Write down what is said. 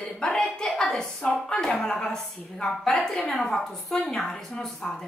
Le barrette, adesso andiamo alla classifica. Barrette che mi hanno fatto sognare sono state